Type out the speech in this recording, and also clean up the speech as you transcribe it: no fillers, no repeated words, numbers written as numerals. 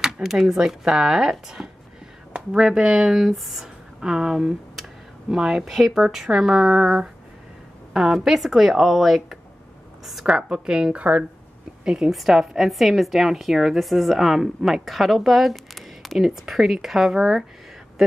And things like that. Ribbons, my paper trimmer, basically all like scrapbooking, card making stuff. And same as down here, this is my Cuttlebug in its pretty cover.